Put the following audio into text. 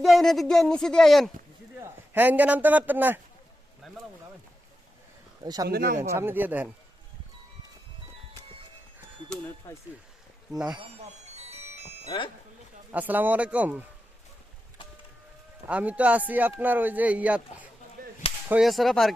দিয়ে আইন, এদিক দিয়ে আইন, নিচে দিয়ে আইন। হ্যাঁ, ইন্ডিয়া নামতে পারতেন না। ওই সামনে দিয়ে দেন, সামনে দিয়ে দেন। না। আসসালামু আলাইকুম। আমি তো আছি আপনার ওই যে ইয়াত খৈয়াছড়া পার্ক।